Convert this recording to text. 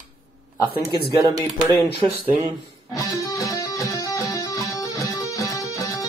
I think it's gonna be pretty interesting.